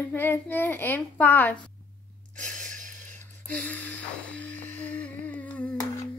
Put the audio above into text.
In 5.